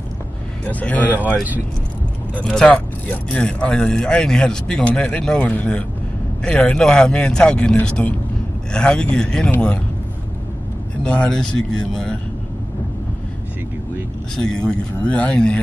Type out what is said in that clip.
That's another artist. Top. Yeah. Yeah. Oh, yeah. I ain't even had to speak on that. They know what it is. They already know how me and Top get in this store. And how we get anywhere. They know how that shit get, man. Shit get wicked. That shit get wicked for real. I ain't even